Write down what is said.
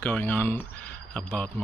Going on about